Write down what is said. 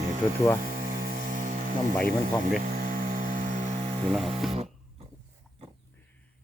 ทั่วๆ น้ำใบมันพร้อมเด้ พี่น้อง